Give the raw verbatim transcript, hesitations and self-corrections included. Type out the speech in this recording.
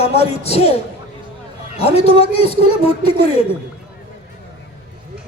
আমার ইচ্ছে, আমি তোমাকে স্কুলে ভর্তি করিয়ে দেব।